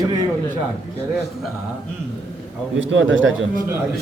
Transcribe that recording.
ಕೆರೆ ಹತ್ರ. ವಿಷ್ಣುವರ್ಧನ್ ಸ್ಟ್ಯಾಚು.